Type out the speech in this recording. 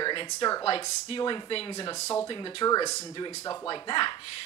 And it'd start like stealing things and assaulting the tourists and doing stuff like that.